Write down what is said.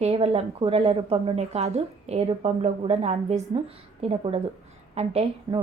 కేవలం కూరల రూపంలోనే కాదు, ఏ రూపంలో కూడా నాన్ వెజ్ను తినకూడదు. అంటే.